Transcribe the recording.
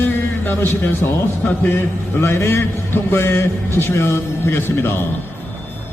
나누시면서 스타트 라인을 통과해 주시면 되겠습니다.